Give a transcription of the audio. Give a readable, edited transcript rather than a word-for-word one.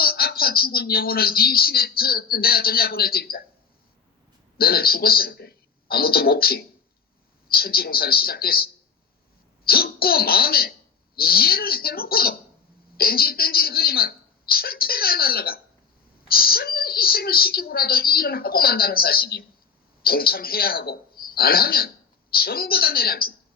아파 죽은 영혼을 네 신에 내가 돌려보낼 테니까 너는 죽었을 때 아무도 못 피해. 천지공사는 시작됐어. 듣고 마음에 이해를 해놓고도 뺀질뺀질거리면 철퇴가 날라가. 수는 희생을 시키고라도 이 일을 하고 만다는 사실이에요. 동참해야 하고 안 하면 전부 다 내려앉아.